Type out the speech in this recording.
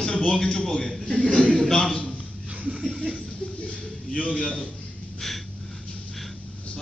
सिर्फ बोल के चुप हो गए, डांट उसको। ये हो गया तो।